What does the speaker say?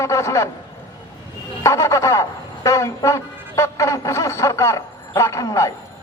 করেছিলেন, তাদের কথা ওই তৎকালীন ব্রিটিশ সরকার রাখেন নাই।